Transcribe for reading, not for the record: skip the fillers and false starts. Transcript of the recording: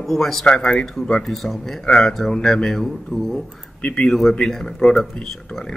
ကိုယ်ပိုင် style file လေးတစ်ခုတော့တည်ဆောက်မယ်။အဲ့ဒါကျွန်တော်နာမည်ကိုသူ့ကို PP လို့ပဲပေးလိုက်မယ် product page အတွက်လေ။